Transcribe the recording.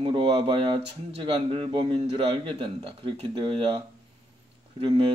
와봐야 천지가 늘봄인 줄 알게 된다. 그렇게 되어야 흐름에.